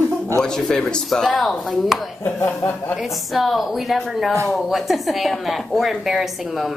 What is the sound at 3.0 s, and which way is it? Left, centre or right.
A woman's voice, centre.